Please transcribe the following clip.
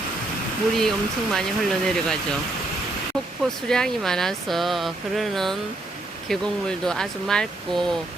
물이 엄청 많이 흘러내려가죠. 폭포 수량이 많아서 흐르는 계곡물도 아주 맑고.